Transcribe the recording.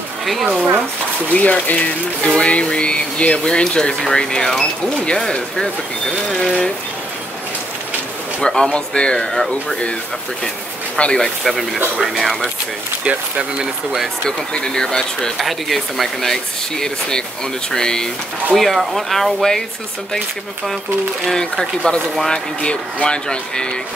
Hey y'all, so we are in Duane Reade. Yeah, we're in Jersey right now. Oh yes, hair is looking good. We're almost there. Our Uber is a freaking probably like 7 minutes away now. Let's see. Yep, 7 minutes away. Still completing a nearby trip. I had to get some Micah Nikes. She ate a snack on the train. We are on our way to some Thanksgiving fun food and cracky bottles of wine and get wine drunk and